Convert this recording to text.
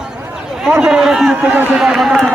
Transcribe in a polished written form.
তারপরে ওরা।